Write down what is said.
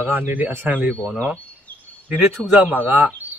က နည်းနည်းအဆန်းလေးပေါ့နော်။ ဒီနေ့ ထူးဆန်းမှာက